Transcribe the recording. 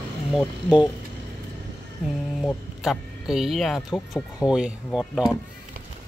Một bộ, một cặp cái thuốc phục hồi vọt đọt.